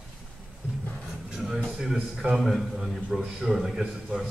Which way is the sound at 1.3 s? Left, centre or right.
Centre.